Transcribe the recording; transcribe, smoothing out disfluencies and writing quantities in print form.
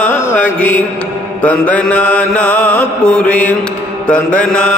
அகி தந்தனானாபுரி தந்தனா.